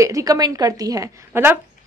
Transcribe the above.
Recommend करती है, मतलब।